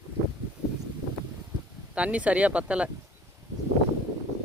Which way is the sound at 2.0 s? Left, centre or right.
Centre.